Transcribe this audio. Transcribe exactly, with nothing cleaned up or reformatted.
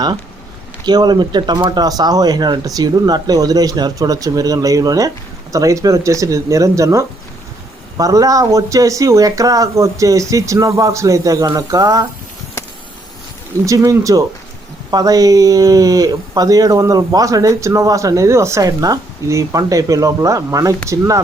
కేవలం ఇట్టే టమాటా సాహో వేసినారంట సీడు, అట్లే వదిలేసినారు. చూడొచ్చు మీరు కానీ లైవ్లోనే. అతను రైతు పేరు వచ్చేసి నిరంజన్. పర్లా వచ్చేసి ఎకరాకు వచ్చేసి చిన్న బాక్సులు అయితే కనుక ఇంచుమించు పదై పదిహేడు వందల బాక్సులు అనేది చిన్న బాక్సులు అనేది వస్తాయన్న. ఇది పంట అయిపోయే లోపల మనకి చిన్న.